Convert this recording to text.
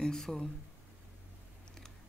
In full.